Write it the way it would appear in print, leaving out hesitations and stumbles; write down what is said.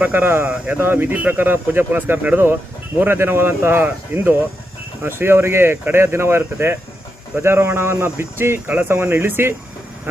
ಪ್ರಕಾರ ಯಥಾ ವಿಧಿ ಪ್ರಕಾರ ಪೂಜೆ ಪುನಸ್ಕಾರ ನಡೆದು ಮೂರನೇ ದಿನವಾದಂತಹ ಇಂದು ಶ್ರೀ ಅವರಿಗೆ ಕಡೆಯ ದಿನವಾಗಿರುತ್ತದೆ. ಧ್ವಜಾರೋಹಣವನ್ನು ಬಿಚ್ಚಿ ಕಳಸವನ್ನು ಇಳಿಸಿ.